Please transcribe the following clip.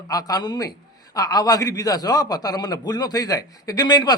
આ કાનૂન નહીં, આ વાઘરી બીજા છે હો, તારે મને ભૂલ ન થઈ જાય કે ગમે એની પાસે.